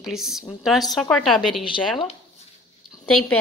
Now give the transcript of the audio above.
Então é só cortar a berinjela, temperar.